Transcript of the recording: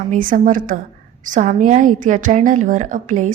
स्वामी समर्थ. स्वामी आहेत या चॅनलवर आपले.